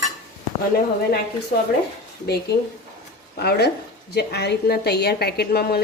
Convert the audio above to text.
અને હવે નાખીશું આપણે બેકિંગ પાવડર, જે આ રીતના તૈયાર પેકેટમાં મળે.